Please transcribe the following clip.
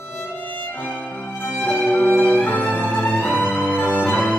(no speech)